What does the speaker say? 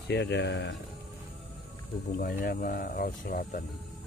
Ada hubungannya sama Laut Selatan.